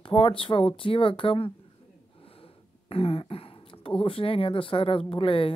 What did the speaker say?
Почва, отива към положение да се разболее.